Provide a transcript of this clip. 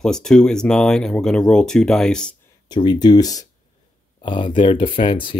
Plus 2 is 9, and we're going to roll 2 dice to reduce their defense here.